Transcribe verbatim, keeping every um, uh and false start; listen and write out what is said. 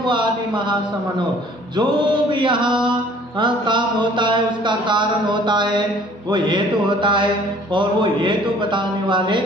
आदि महासमनो, जो भी यहाँ हाँ, काम होता है उसका कारण होता है, वो हेतु होता है, और वो हेतु बताने वाले।